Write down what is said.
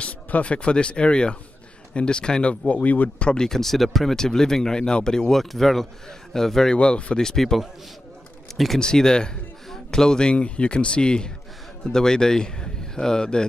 Perfect for this area and this kind of what we would probably consider primitive living right now, but it worked very, very well for these people. You can see their clothing, you can see the way they